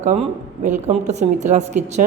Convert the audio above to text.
வணக்கம், welcome to Sumithra's kitchen.